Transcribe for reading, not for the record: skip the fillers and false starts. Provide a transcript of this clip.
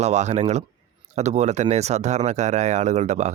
വാഹനങ്ങളും അതുപോലെ തന്നെ സാധാരണക്കാരായ ആളുകളുടെ വാഹനം.